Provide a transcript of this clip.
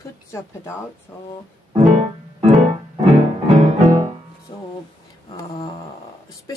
Put the pedal. So.